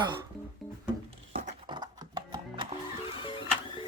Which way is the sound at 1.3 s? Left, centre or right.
Right.